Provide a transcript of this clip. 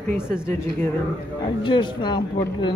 Pieces did you give him? I just now put in.